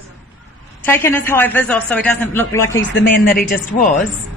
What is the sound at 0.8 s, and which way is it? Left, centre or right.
A man's voice, centre.